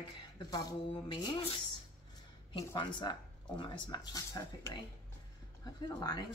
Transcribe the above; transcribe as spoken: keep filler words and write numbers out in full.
The bubble mix, pink ones that almost matches perfectly. Hopefully the lighting.